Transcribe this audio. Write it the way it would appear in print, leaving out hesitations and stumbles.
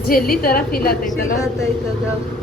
Jelly ತರ feel ಆಗ್ತೈತಲ್ಲ. ಆಗ್ತೈತದ.